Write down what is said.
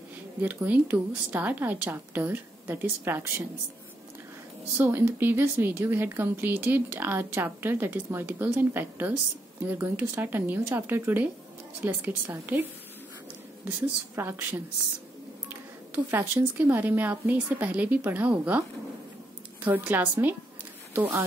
We are going to start our chapter, that is fractions. So in the previous video we had completed our chapter, that is multiples and factors. We are going to start a new chapter today. So let's get started. This is fractions. तो fractions के बारे में आपने इससे पहले भी पढ़ा होगा थर्ड क्लास में। तो आज